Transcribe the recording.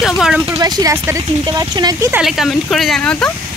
তো বহরমপুরবাসী রাস্তাটা চিনতে পারছো নাকি? তাহলে কমেন্ট করে জানাও তো।